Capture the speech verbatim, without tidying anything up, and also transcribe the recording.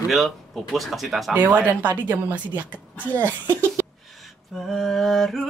Ambil pupus kasih tas sampah. Dewa dan Padi zaman masih dia kecil. Baru.